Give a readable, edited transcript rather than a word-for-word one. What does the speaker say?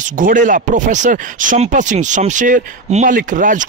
Ghodela, professor Sampat Singh Shamsher, Malik Raj.